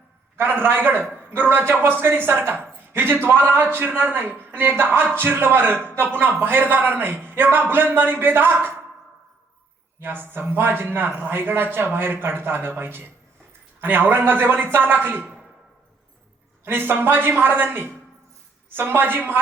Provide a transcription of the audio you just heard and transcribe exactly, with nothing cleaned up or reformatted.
कारण रायगड गरुडाच्या वस्करीसारखा, हे जे द्वार आत शिरणार नाही आणि एकदा आत शिरलं वारं तर पुन्हा बाहेर जाणार नाही, एवढा बुलंद आणि बेधाक. या संभाजींना रायगडाच्या बाहेर काढता आलं पाहिजे. आणि औरंगजेबाने चाल आखली आणि संभाजी महाराजांनी संभाजी महाराज.